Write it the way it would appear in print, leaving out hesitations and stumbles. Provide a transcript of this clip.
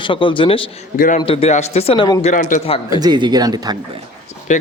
সকল জিনিস গ্যারান্টি দিয়ে আসতেছেন এবং গ্যারান্টি থাকবে। জি জি, গ্যারান্টি থাকবে।